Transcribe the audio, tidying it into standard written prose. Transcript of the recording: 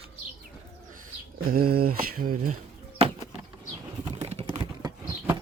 Şöyle.